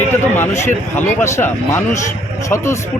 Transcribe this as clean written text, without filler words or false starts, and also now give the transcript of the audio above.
এটা তো মানুষের ভালোবাসা, মানুষ স্বতঃস্ফূর্ত।